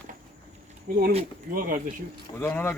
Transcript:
Bu da onun yuva kardeşi. O zaman ona.